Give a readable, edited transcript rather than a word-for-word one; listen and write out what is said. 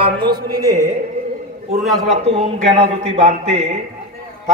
Ganno sunile Arunachalottun Gyanojyoti Bhante.